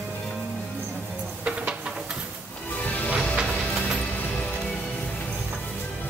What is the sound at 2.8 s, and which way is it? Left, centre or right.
Music, left.